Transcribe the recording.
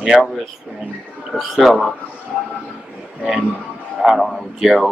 Elvis and Priscilla and I don't know, Joe.